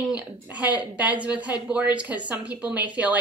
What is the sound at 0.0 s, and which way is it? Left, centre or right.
Speech, centre.